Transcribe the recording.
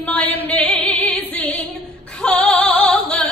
My amazing color.